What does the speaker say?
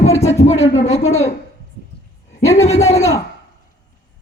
పడి చచ్చిపోయాడు ఒకడు. ఎన్ని విధాలుగా.